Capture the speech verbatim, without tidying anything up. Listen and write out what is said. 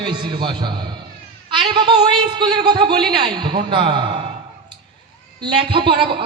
হয়েছিল বাসা। আরে বাবা, ওই স্কুলের কথা বলি নাই। তো কোনটা? লেখাপড়া।